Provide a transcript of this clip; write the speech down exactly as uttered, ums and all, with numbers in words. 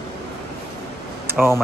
Oh my.